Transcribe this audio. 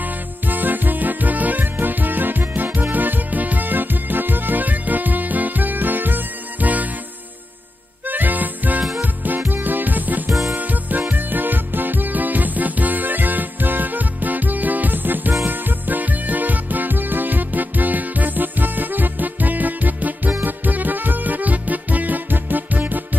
(no speech)